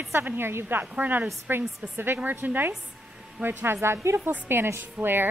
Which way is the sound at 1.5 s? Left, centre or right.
Right.